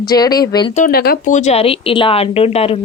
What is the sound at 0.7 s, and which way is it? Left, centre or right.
Speech, left.